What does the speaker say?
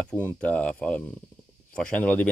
Punta facendola diventare.